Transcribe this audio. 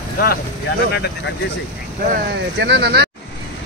చిన్న.